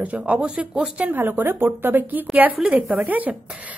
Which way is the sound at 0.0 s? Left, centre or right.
Right.